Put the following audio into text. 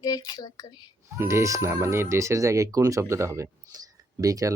Dress খেলা করে। Dress না, মানে ড্রেসের জায়গায় কোন শব্দটা হবে? বিকাল।